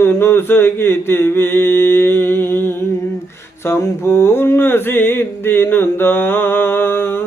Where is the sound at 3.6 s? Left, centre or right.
Left.